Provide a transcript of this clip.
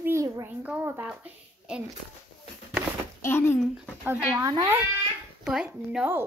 Wrangle about an iguana, but no.